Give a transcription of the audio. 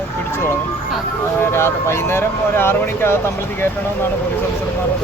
പിടിച്ചു തുടങ്ങും. വൈകുന്നേരം ഒരു 6 മണിക്കകത്ത് അമ്പലത്തിൽ കയറ്റണമെന്നാണ് പോലീസ് ഓഫീസർമാരുടെ.